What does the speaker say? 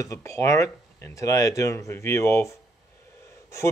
The Pirate, and today I'm doing a review of.